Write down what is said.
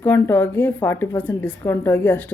Discount ಹೋಗಿ 40% discount ಹೋಗಿ ಅಷ್ಟು.